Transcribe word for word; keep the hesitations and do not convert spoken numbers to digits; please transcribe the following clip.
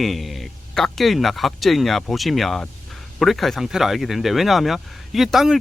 깎여 있나 각져 있냐 보시면 브레이커의 상태를 알게 되는데, 왜냐하면 이게 땅을